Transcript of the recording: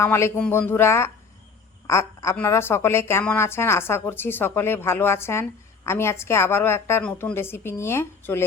আসসালামু আলাইকুম বন্ধুরা, আপনারা সকলে কেমন আছেন? আশা করছি সকলে ভালো আছেন। আমি আজকে আবারও একটা নতুন রেসিপি নিয়ে চলে